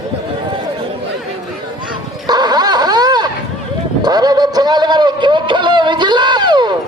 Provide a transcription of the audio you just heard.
ఆహాహా! త్వరగా చేయాలి మరి. కేకలు, విజిల్లు.